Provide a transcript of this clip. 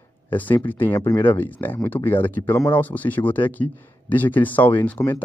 É sempre tem a primeira vez, né? Muito obrigado aqui pela moral. Se você chegou até aqui, deixa aquele salve aí nos comentários.